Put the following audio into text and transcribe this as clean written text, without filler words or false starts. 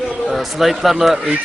Slaytlarla eğitim.